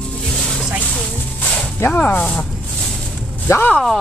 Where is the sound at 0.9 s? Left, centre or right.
Centre.